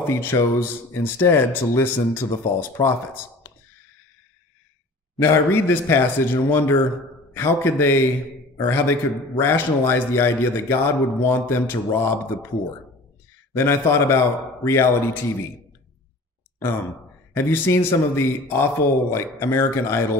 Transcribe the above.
Chose instead to listen to the false prophets. Now I read this passage and wonder how could they, or how they could rationalize the idea that God would want them to rob the poor. Then I thought about reality TV. Have you seen some of the awful, like, American Idol